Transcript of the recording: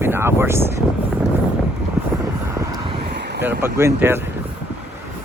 Hours. Pero pag winter,